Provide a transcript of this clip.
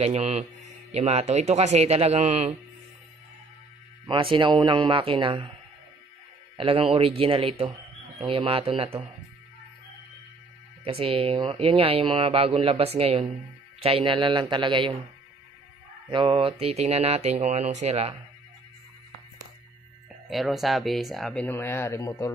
Yung Yamato. Ito kasi talagang mga sinaunang makina. Talagang original ito. Itong Yamato na to. Kasi yun nga, yung mga bagong labas ngayon, China na lang talaga yun. So titingnan natin kung anong sira. Pero sabi ng may-ari, motor.